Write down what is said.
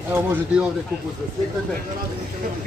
Evo možete i ovde kupus da slikate.